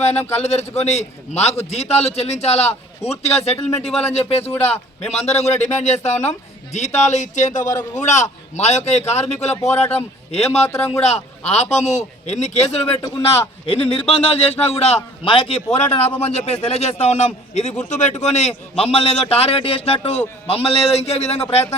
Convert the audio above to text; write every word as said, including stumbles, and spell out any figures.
కళ్ళు తెరుచుకొని మాకు జీతాలు చెల్లించాలా, పూర్తిగా సెటిల్మెంట్ ఇవ్వాలని చెప్పేసి కూడా మేమందరం కూడా డిమాండ్ చేస్తా ఉన్నాం. జీతాలు ఇచ్చేంత వరకు కూడా మా యొక్క ఈ కార్మికుల పోరాటం ఏమాత్రం కూడా ఆపము. ఎన్ని కేసులు పెట్టుకున్నా, ఎన్ని నిర్బంధాలు చేసినా కూడా మా యొక్క ఈ పోరాటం ఆపమని చెప్పేసి తెలియజేస్తా ఉన్నాం. ఇది గుర్తుపెట్టుకొని మమ్మల్ని ఏదో టార్గెట్ చేసినట్టు, మమ్మల్ని ఏదో ఇంకే విధంగా ప్రయత్నం.